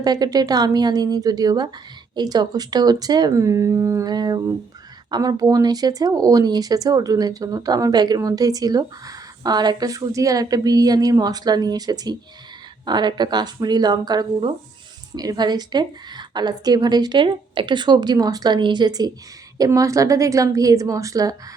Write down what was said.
প্যাকেটটা এটা আমি আনিনি যদিও বা, এই চকসটা হচ্ছে আমার বোন এসেছে, ও নিয়ে এসেছে অর্জুনের জন্য, তো আমার ব্যাগের মধ্যেই ছিল। আর একটা সুজি আর একটা বিরিয়ানির মশলা নিয়ে এসেছি, আর একটা কাশ্মীরি লঙ্কার গুঁড়ো এভারেস্টের। আর আজকে এভারেস্টের একটা সবজি মশলা নিয়ে এসেছি। এই মশলাটা দেখলাম ভেজ মশলা।